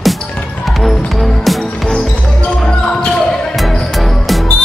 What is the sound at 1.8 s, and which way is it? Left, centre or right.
Music, centre.